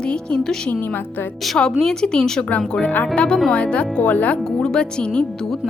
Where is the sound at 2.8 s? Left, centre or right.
Left.